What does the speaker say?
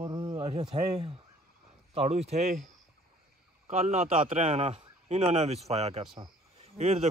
اور اچھا تھے، تاڑو تھے، کل نا تاترے ہے نا، انہاں نے بھی صفایا کرساں۔ ارد۔